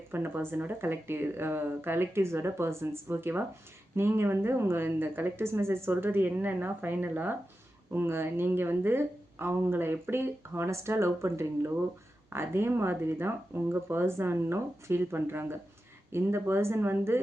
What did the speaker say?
பண்ண பர்சனோட கலெக்டிவ்ஸோட பர்சன்ஸ், ஓகேவா? நீங்கள் வந்து உங்கள் இந்த கலெக்டிவ்ஸ் மெசேஜ் சொல்கிறது என்னென்னா, ஃபைனலாக நீங்கள் வந்து அவங்கள எப்படி ஹானஸ்ட்டாக லவ் பண்ணுறீங்களோ அதே மாதிரி தான் உங்கள் பர்சனும் ஃபீல் பண்ணுறாங்க. இந்த பர்சன் வந்து.